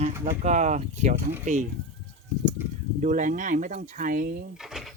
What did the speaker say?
แล้วก็เขียวทั้งปี ดูแลง่ายไม่ต้องใช้